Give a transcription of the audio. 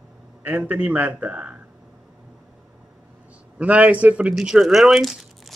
Anthony Mantha. Nice hit for the Detroit Red Wings.